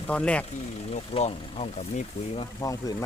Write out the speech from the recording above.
ตอนแรก ที่ยกร่องห้องกับมีปุ๋ยมาห้องพื้น